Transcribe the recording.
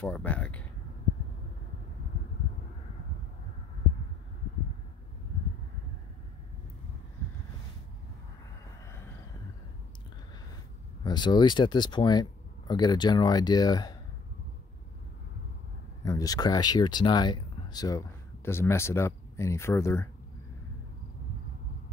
Far back. So at least at this point, I'll get a general idea. I'll just crash here tonight so it doesn't mess it up any further.